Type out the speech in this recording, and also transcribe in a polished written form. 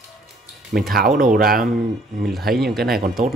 Mình tháo đồ ra mình thấy những cái này còn tốt.